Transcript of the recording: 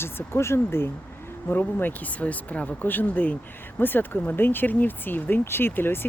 Це кожен день ми робимо якісь свої справи. Кожен день ми святкуємо День Чернівців, День вчителя, усіх.